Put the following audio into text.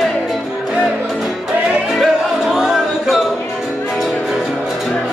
Hey, hey, I wanna go.